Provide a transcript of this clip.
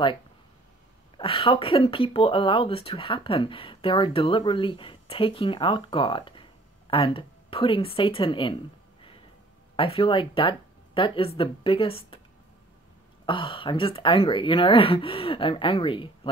Like, how can people allow this to happen? They are deliberately taking out God and putting Satan in. I feel like that is the biggest... Oh, I'm just angry, you know? I'm angry.